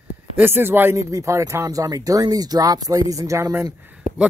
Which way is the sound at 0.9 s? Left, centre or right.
Right.